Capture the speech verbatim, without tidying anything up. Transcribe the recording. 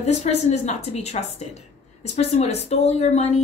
This person is not to be trusted. This person would have stole your money.